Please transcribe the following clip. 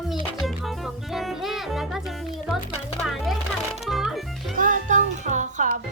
มีกลิ่นหอมของเครื่องเทศ แล้วก็จะมีรสหวานๆด้วยค่ะทุกคน ก็ต้องขอขอบ